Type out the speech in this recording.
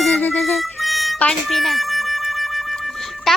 पाणी पिना.